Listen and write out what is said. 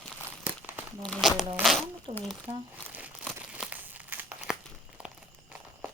Bali dalawa. Ano itong isa?